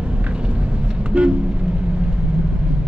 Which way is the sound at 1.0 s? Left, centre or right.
Right.